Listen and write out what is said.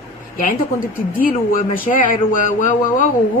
يعني انت كنت بتديله مشاعر و و و و وهو.